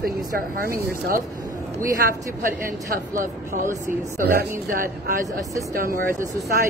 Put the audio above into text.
And you start harming yourself, we have to put in tough love policies. So that means that as a system or as a society,